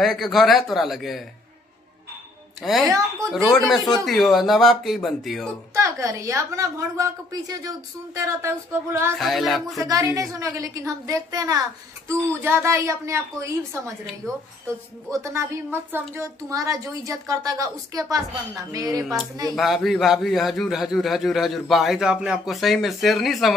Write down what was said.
के घर है तोरा लगे? रोड में सोती हो, नवाब के ही बनती हो। कुत्ता करे अपना भणुआ के पीछे जो सुनते रहता है उसको बोलो आज तक मेरे मुंह से गाली नहीं सुनेगी, लेकिन हम देखते हैं ना तू ज्यादा ही अपने आप को ईव समझ रही हो, तो उतना भी मत समझो। तुम्हारा जो इज्जत करता है उसके पास बनना, मेरे पास नहीं। भाभी भाभी हजूर हजूर हजूर हजूर भाई तो अपने आप को सही में शेर नहीं समझ।